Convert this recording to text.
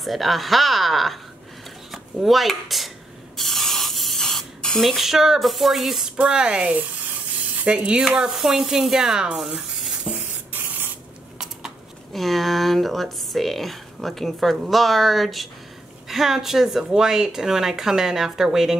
Aha! White. Make sure before you spray that you are pointing down. And let's see, looking for large patches of white. And when I come in after waiting